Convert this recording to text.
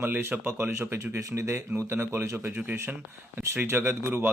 Malleshappa college of education ಇದೆ, ನೂತನ college of education, Shri Jagadguru.